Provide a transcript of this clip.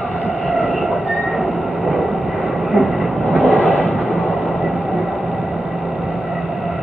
(no speech)